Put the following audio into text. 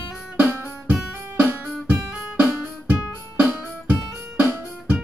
(no speech)